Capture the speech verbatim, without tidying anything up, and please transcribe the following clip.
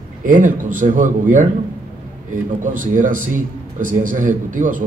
En el Consejo de Gobierno, eh, no considera así presidencia ejecutiva.